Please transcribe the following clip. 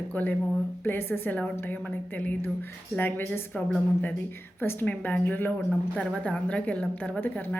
కనుక్కోలేము, places ఎలా ఉంటాయో మనకు తెలియదు, లాంగ్వేజెస్ ప్రాబ్లం ఉంటుంది. ఫస్ట్ మేము బెంగళూరులో ఉన్నాం, తర్వాత ఆంధ్రాకి వెళ్ళాం, తర్వాత కర్ణాటక.